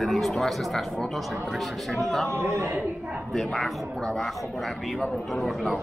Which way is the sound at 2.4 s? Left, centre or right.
Right.